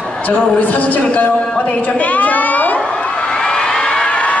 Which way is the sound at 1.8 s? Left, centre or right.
Left.